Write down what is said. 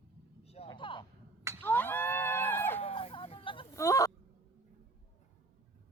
잘 쳤다.